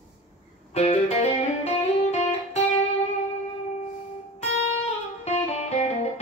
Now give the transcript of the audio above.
(no speech)